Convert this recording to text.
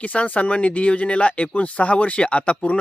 किसान सन्मान निधी योजनेला एकूण 6 वर्षे आता पूर्ण.